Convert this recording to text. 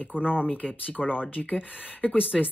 Economiche e psicologiche, e questo è